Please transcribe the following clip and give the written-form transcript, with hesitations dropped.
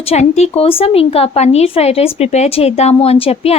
చంటి కోసం ఇంకా paneer fried rice prepare చేద్దాము అని చెప్పి.